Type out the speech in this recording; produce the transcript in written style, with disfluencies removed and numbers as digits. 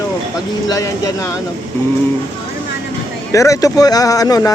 Paghihimlayan dyan na ano. Pero ito po, ano, na